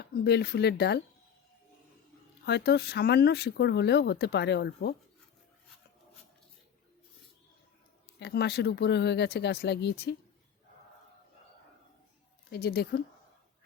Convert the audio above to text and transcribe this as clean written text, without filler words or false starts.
Bell ফুলের ডাল, হয়তো সামান্য শিকড় হলেও হতে পারে অল্প। এক মাসের উপরে হয়ে গেছে গাছ লাগিয়েছি। এই যে দেখুন।